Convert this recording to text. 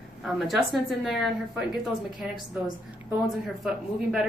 Adjustments in there on her foot and get those mechanics, those bones in her foot moving better.